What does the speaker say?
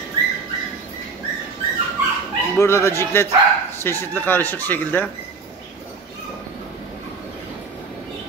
Burada da ciklet çeşitli karışık şekilde.